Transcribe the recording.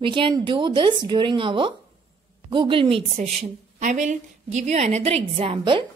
We can do this during our Google Meet session. I will give you another example.